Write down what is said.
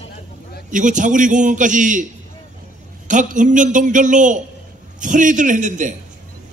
이곳 자구리 공원까지 각 읍면동별로 퍼레이드를 했는데.